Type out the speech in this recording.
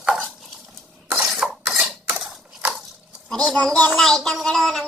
ಬರೀ ಇದೊಂದೇ ಎಲ್ಲ ಐಟಮ್ಗಳು.